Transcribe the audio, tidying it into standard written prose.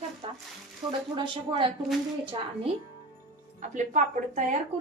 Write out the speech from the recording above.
करता थोड्या थोड्याशा गोळ्या करून घ्यायच्या आणि आपले पापड तयार करून.